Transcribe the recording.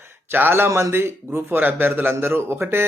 చాలామంది గ్రూప్ 4 అభ్యర్థులందరూ ఒకటే